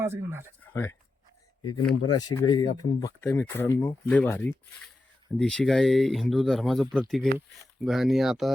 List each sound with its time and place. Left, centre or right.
0.0 s speech: centre
0.6 s speech: centre
2.1 s speech: centre